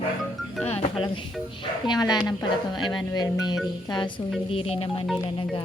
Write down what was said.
Ah, nakalagay. Pinangalanan pala to Emmanuel Mary. Kaso hindi rin naman nila.